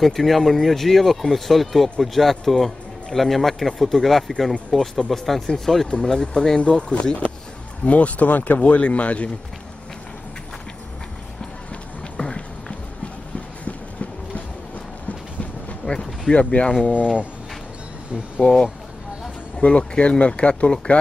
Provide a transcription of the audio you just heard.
Continuiamo il mio giro, come al solito ho appoggiato la mia macchina fotografica in un posto abbastanza insolito, me la riprendo così mostro anche a voi le immagini. Ecco, qui abbiamo un po' quello che è il mercato locale.